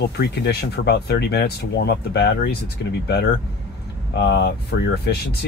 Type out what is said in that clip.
Precondition for about 30 minutes to warm up the batteries. It's going to be better for your efficiency.